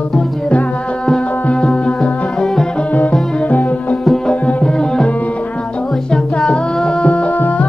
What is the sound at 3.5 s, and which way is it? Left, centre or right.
Music, left.